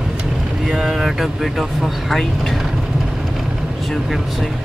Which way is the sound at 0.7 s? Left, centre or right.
Centre.